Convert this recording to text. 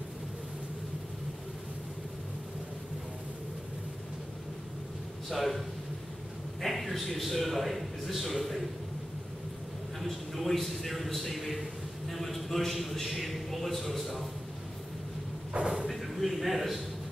So, accuracy of survey is this sort of thing. How much noise is there in the seabed? How much motion of the ship? All that sort of stuff. The bit that really matters